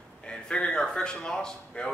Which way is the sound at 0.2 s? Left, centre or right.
Centre.